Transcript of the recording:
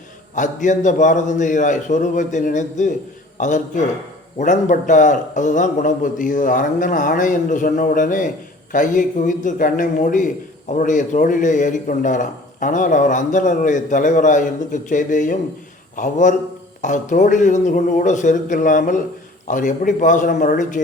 அத்தியந்த பாரதந்திராய் சொரூபத்தை நினைத்து அதற்கு உடன்பட்டார். அதுதான் குணபுத்தி. இது அரங்கன் ஆணை என்று சொன்ன உடனே கையை குவித்து கண்ணை மூடி அவருடைய தோளிலே ஏறிக்கொண்டாராம். ஆனால் அவர் அந்தணருடைய தலைவராக இருக்க செய்தேயும் அவர் தோளில் இருந்து கொண்டு கூட செருக்கில்லாமல் அவர் எப்படி பாசனம் அருளி.